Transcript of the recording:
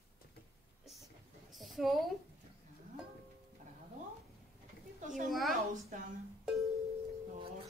Сол. Така, браво. И то само Ила. Остана. Точно.